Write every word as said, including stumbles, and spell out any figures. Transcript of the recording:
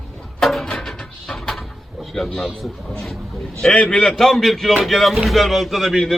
Hoş geldin abisi. Evet bile tam bir kiloluk gelen bu güzel balıkta da bir indirim.